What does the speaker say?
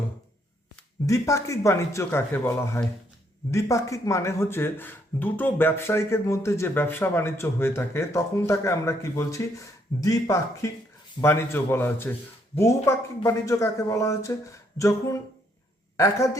দ্বিপাক্ষিক বাণিজ্য কাকে বলা হয়? দ্বিপাক্ষিক মানে হচ্ছে দুটো ব্যবসায়িকের মধ্যে যে ব্যবসা বাণিজ্য হয়ে থাকে তখন তাকে আমরা কি বলছি? দ্বিপাক্ষিক বাণিজ্য বলা হচ্ছে। বহুপাক্ষিক বাণিজ্য কাকে বলা হচ্ছে? যখন একাধিক